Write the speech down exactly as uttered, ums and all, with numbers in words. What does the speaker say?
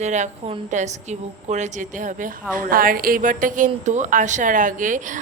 এখন taxi book করে যেতে হবে হাওড়া। আর এইবারটা কিন্তু আসার আগে।